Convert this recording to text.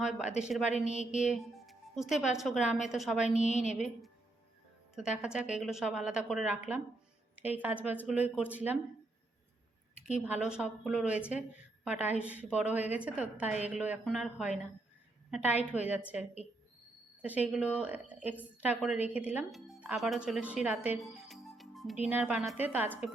হয় দেশের বাড়ি নিয়ে গিয়ে, বুঝতেই পারছো গ্রামে তো সবাই নিয়েই নেবে। তো দেখা যাক, এগুলো সব আলাদা করে রাখলাম। এই কাজবাজগুলোই করছিলাম। কি ভালো সবগুলো রয়েছে, বাট আয়ুষ বড় হয়ে গেছে তো, তাই এগুলো এখন আর হয় না, টাইট হয়ে যাচ্ছে আর কি। তো সেইগুলো এক্সট্রা করে রেখে দিলাম। আবারও চলে এসেছি রাতের ডিনার বানাতে। তো আজকে।